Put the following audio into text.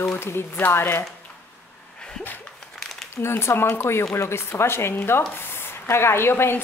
Devo utilizzare. Non so manco io quello che sto facendo. Raga, io penso.